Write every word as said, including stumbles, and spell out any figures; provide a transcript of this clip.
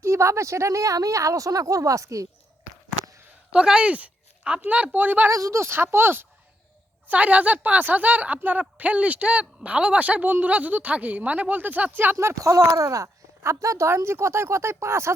কিভাবে সেটা নিয়ে আমি আলোচনা করব আজকে। তো গাইস, আপনার পরিবারে যদি সাপোজ চার হাজার পাঁচ হাজার আপনার ফ্রেন্ড লিস্টে ভালোবাসার বন্ধুরা যদি থাকে, মানে বলতে চাচ্ছি আপনার ফলোয়াররা, আপনার ধরেন যে কথায় কথায় পাঁচ হাজার।